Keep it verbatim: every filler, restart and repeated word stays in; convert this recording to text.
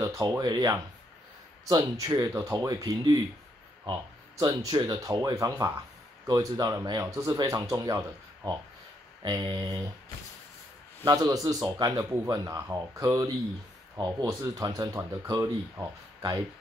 的投喂量，正确的投喂频率，哦，正确的投喂方法，各位知道了没有？这是非常重要的哦。诶，那这个是手竿的部分啦，吼，颗粒，哦，或是团成团的颗粒，哦，改。